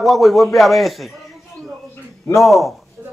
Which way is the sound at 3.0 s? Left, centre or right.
Right.